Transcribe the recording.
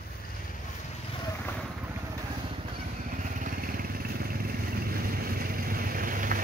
(no speech)